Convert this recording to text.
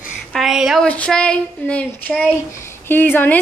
Alright, that was Trey. Named Trey. He's on